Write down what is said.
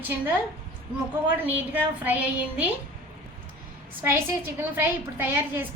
వచ్చిందో ముక్క కూడా నీట్గా ఫ్రై అయ్యింది. Spicy chicken fry ఇప్పుడు తయారు.